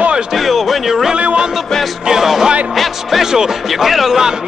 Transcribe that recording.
Boys deal when you really want the best. Get a white hat special. You get a lot.